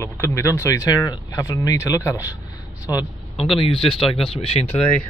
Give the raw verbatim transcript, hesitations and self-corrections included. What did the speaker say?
It couldn't be done, so he's here having me to look at it. So I'm gonna use this diagnostic machine today.